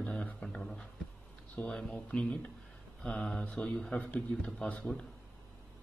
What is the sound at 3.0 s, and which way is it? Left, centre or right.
Mantra, centre.